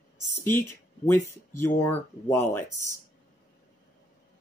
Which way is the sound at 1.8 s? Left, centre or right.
Centre.